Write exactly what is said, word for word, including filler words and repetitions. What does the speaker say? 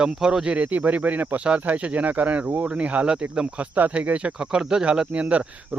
ડમ્ફરો જે રેતી ભરી ભરીને પસાર થાય છે, જેના કારણે રોડની હાલત એકદમ ખસ્તા થઈ ગઈ છે. ખખડધજ હાલતની અંદર.